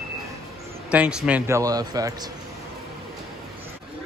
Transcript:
Thanks, Mandela Effect.